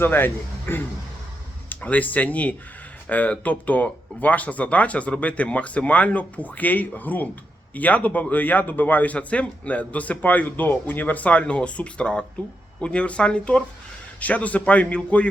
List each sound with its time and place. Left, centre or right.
0.0 s speech: left